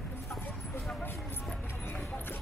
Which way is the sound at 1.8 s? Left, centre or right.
Left.